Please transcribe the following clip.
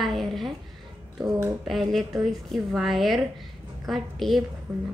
Wire है, तो पहले तो इसकी वायर का टेप खोलना।